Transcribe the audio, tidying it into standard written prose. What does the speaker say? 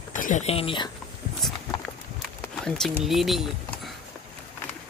Kita lihat yang ini ya. Pancing lidi.